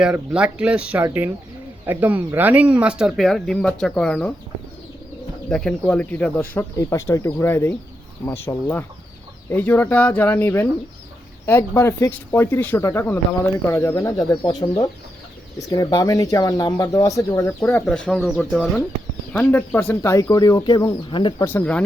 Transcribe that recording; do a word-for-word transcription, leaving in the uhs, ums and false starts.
ব্ল্যাকলেস satin, একদম running master pair, ডিম বাচ্চা করানো। দেখেন কোয়ালিটিটা দর্শক, এই পাশটা একটু ঘুরাই দেই। মাশাল্লাহ, এই জোড়াটা যারা নেবেন একবারে ফিক্সড পঁয়ত্রিশশো টাকা, কোনো দামাদামি করা যাবে না। যাদের পছন্দ, স্ক্রিনে বামে নিচে আমার নাম্বার দেওয়া আছে, যোগাযোগ করে আপনারা সংগ্রহ করতে পারবেন। হান্ড্রেড পার্সেন্ট টাই করি ওকে এবং hundred percent running.